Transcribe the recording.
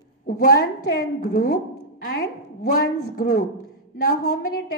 1 10 group and ones group. Now how many